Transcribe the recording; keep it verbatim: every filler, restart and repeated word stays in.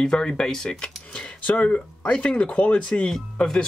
Very basic. So I think the quality of this